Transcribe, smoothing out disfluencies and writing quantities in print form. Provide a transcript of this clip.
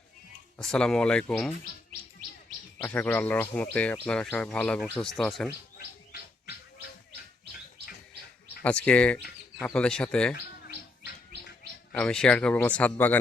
আসসালামু আলাইকুম। আশা করি আল্লাহর রহমতে আপনারা সবাই ভালো এবং সুস্থ আছেন। আজকে আপনাদের সাথে আমি শেয়ার করবো আমার ছাদ বাগান।